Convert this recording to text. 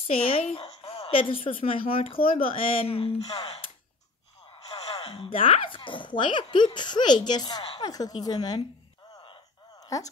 Say that this was my hardcore, but that's quite a good trade. Just my cookie zoom in. That's